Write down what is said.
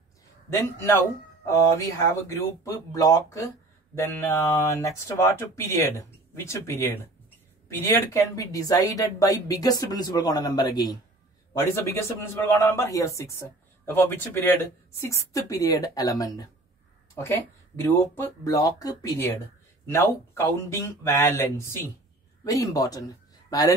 Then now we have a group, block, then next what? Period. Which period? Period can be decided by biggest principal quantum number again. What is the biggest principal quantum number? Here 6. Therefore, which period? Sixth period element. Okay, group, block, period. Now counting valency. Very important. Valency.